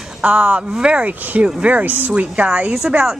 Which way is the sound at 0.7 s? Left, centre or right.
Right.